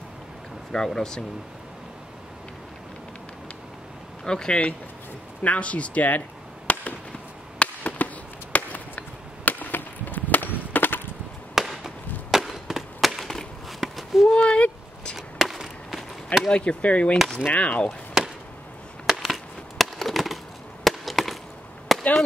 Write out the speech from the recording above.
Kind of forgot what I was singing. Okay, now she's dead. What? How do you like your fairy wings now? Down.